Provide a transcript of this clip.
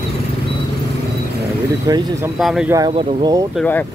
Yeah, really crazy. Sometimes they drive over the road, they drive.